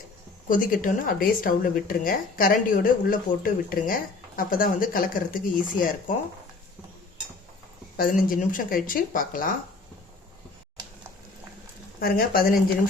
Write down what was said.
கொதிக்கட்டும்னு அப்படியே ஸ்டவ்வில் விட்டுருங்க. கரண்டியோடு உள்ளே போட்டு விட்டுருங்க. அப்போ தான் வந்து கலக்கிறதுக்கு ஈஸியாக இருக்கும். 15 நிமிஷம் கழித்து பார்க்கலாம். பாருங்கள், 15 நிமிஷம்.